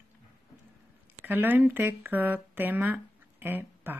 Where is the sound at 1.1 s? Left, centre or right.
Right.